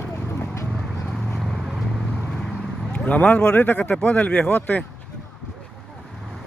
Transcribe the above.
La más bonita que te pone el viejote.